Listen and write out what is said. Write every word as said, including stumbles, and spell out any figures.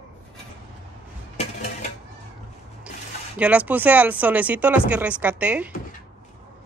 Yo las puse al solecito, las que rescaté.